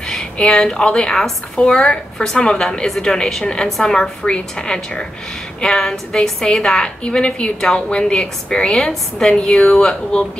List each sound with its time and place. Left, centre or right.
0.0 s a woman's voice: centre